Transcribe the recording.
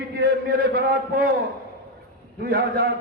পিটিয়ে মেরে ফেলার পর 2000।